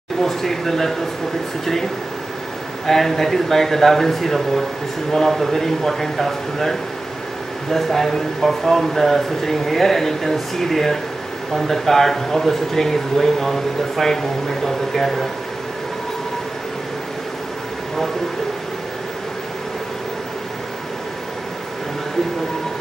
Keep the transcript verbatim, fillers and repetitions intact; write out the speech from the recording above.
Demonstrate the laparoscopic suturing, and that is by the Da Vinci robot. This is one of the very important tasks to learn. Just I will perform the suturing here, and you can see there on the card how the suturing is going on with the fine movement of the camera.